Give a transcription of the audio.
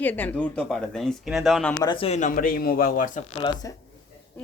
দেন। দ্রুত পাঠিয়ে দেন। স্ক্রিনে দেওয়া নাম্বার আছে, ওই নাম্বারে ইমো বা হোয়াটসঅ্যাপ খোলা আছে।